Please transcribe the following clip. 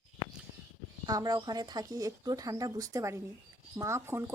আমরা ওখানে থাকি, একটু ঠান্ডা বুঝতে পারিনি। মা ফোন।